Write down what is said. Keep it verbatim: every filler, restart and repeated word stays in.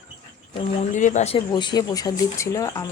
তো মন্দিরের পাশে বসিয়ে প্রসাদ দিচ্ছিল।